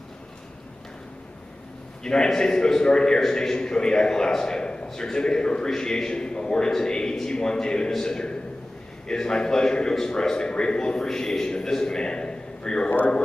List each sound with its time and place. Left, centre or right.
2.0 s a man's voice: centre